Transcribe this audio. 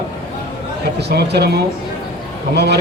ప్రతి సంవత్సరము అమ్మవారి.